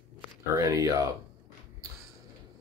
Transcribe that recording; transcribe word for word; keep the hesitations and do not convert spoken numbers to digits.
or any uh,